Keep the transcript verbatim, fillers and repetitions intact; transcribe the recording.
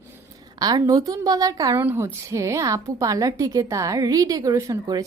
আর নতুন বলার কারণ হচ্ছে আপু পার্লারটিকে তার রিডেকোরেশন করেছে।